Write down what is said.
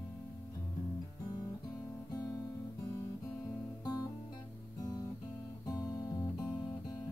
(no speech)